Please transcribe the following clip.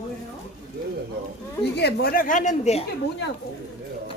이게 뭐라 하는데? 이게 뭐냐고.